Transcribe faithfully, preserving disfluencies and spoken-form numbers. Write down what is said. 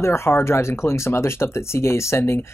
Other hard drives, including some other stuff that Seagate is sending.